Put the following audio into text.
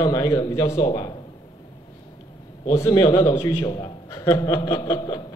哪一个人比较瘦吧？我是没有那种需求啦。